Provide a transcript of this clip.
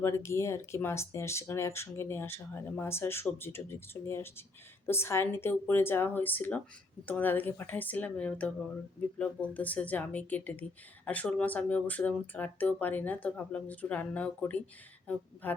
গিয়ে আর কি মাছ নিয়ে আসছি, কারণ একসঙ্গে নিয়ে আসা হয় না। মাছ আর সবজি টবজি কিছু নিয়ে আসছি। তো ছাই নিতে উপরে যাওয়া হয়েছিল, তোমার দাদাকে পাঠাইছিলাম, তো বিপ্লব বলতেছে যে আমি কেটে দিই। আর শোল মাছ আমি অবশ্য তেমন কাটতেও পারি না, তো ভাবলাম যে একটু রান্নাও করি, ভাত।